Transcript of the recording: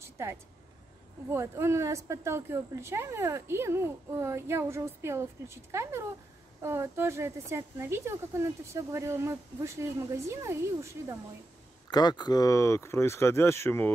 Читать. Вот, он у нас подталкивал плечами, и, ну, я уже успела включить камеру, тоже это снято на видео, как он это все говорил. Мы вышли из магазина и ушли домой. Как к происходящему